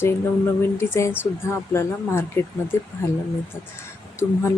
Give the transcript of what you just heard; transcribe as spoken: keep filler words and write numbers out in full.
नवनवीन डिझाईनसुद्धा आपल्याला मार्केटमध्ये पाहायला मिळतात. तुम्हाला.